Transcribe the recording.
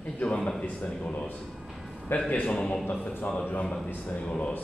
E Giovan Battista Nicolosi. Perché sono molto affezionato a Giovan Battista Nicolosi?